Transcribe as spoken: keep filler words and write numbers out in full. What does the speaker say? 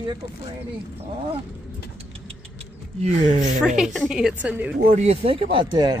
Vehicle, Franny? Huh? Yes. Franny, it's a new... What do you think about that?